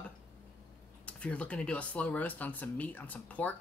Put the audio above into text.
If you're looking to do a slow roast on some meat, on some pork,